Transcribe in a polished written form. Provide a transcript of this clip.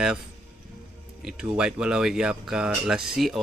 एक ठो व्हाइट वाला हो गया आपका लस्सी।